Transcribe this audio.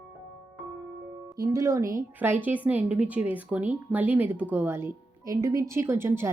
ఇందులోనే ఫ్రై చేసిన ఎండుమిర్చి వేసుకొని మళ్ళీ మెదుపుకోవాలి. ఎండుమిర్చి కొంచెం.